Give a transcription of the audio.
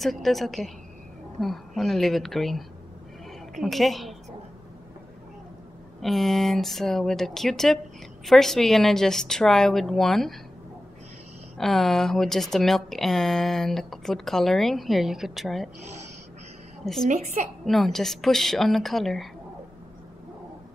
That's okay. Oh, I want to leave it green. Okay. And so with the Q-tip, first we're gonna just try with one, with just the milk and the food coloring. Here, you could try it. Just mix it? No, just push on the color.